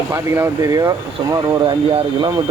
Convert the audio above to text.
பார்த்தீங்கன்னா தெரியும், சுமார் ஒரு 5-6 கிலோமீட்டர்.